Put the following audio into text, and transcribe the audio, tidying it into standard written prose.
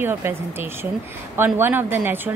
Your presentation on one of the natural